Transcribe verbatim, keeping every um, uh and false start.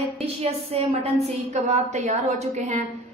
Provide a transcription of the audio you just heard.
Delicious से mutton सीख कबाब तैयार हो चुके हैं।